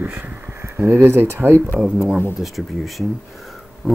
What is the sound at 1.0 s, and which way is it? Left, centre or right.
Speech, right.